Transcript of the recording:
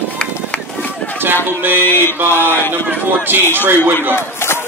Tackle made by number 14, Trey Wingard.